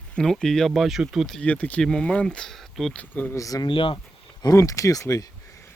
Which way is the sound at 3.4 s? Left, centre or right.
Left.